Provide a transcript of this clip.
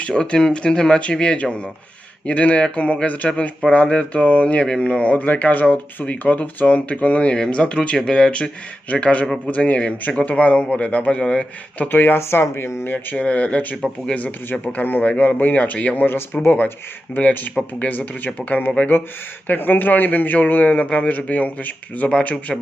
O tym w tym temacie wiedział, no. Jedyne, jaką mogę zaczerpnąć poradę, to nie wiem, no, od lekarza, od psów i kotów, co on tylko, no nie wiem, zatrucie wyleczy, że każe papudze, nie wiem, przygotowaną wodę dawać, ale to ja sam wiem, jak się leczy papugę z zatrucia pokarmowego, albo inaczej, jak można spróbować wyleczyć papugę z zatrucia pokarmowego. Tak kontrolnie bym wziął Lunę naprawdę, żeby ją ktoś zobaczył, przebadał.